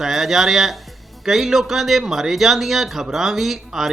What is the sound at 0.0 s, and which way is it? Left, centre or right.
Speech, centre.